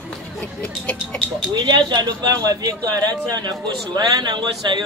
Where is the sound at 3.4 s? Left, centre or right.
Right.